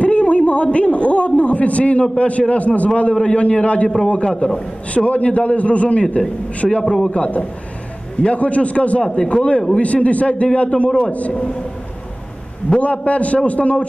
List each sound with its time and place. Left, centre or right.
0.0 s a sound: left
2.1 s a man's voice: left
6.8 s a man's voice: centre
7.1 s a man's voice: left
12.6 s a man's voice: left